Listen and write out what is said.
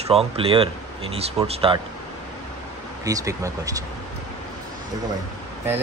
Strong player in esports start? Please pick my question. देखो भाई, पहले।